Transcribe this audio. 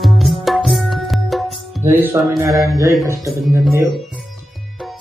Jay Swaminarayan, Jay Kashtabhanjan Dev.